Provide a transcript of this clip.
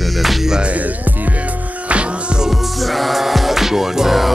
That fly ass T that. I'm so tired. Going down.